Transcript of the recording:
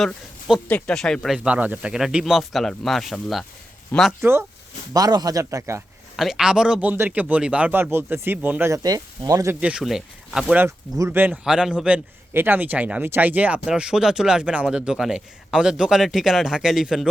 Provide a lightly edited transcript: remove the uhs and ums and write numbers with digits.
প্রত্যেকটা শাড়ির প্রাইস 12,000 টাকা। এটা ডিপ মফ কালার, মাশাআল্লাহ, মাত্র 12,000 টাকা। আমি আবারও বোনদেরকে বলি, বারবার বলতেছি, বোনরা যাতে মনোযোগ দিয়ে শুনে। আপনারা ঘুরবেন, হয়রান হবেন, এটা আমি চাই না। আমি চাই যে আপনারা সোজা চলে আসবেন আমাদের দোকানে। আমাদের দোকানের ঠিকানা ঢাকা এলিফেন্ট।